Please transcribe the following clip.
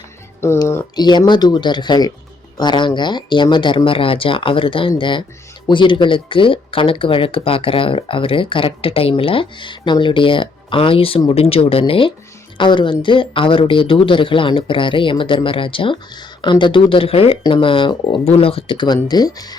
யமதூதர்கள் வராங்க. யம தர்மராஜா அவர் தான் இந்த உயிர்களுக்கு கணக்கு வழக்கு பார்க்குற அவர். கரெக்டு டைமில் நம்மளுடைய ஆயுசு முடிஞ்ச உடனே அவர் வந்து அவருடைய தூதர்களை அனுப்புகிறாரு யம தர்மராஜா. அந்த தூதர்கள் நம்ம பூலோகத்துக்கு வந்து